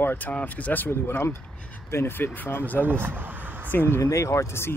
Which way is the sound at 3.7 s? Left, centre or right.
Left.